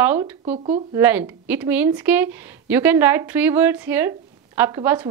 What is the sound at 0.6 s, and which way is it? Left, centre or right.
Speech, centre.